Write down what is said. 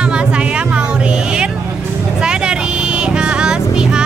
Nama saya Maureen. Saya dari LSPR.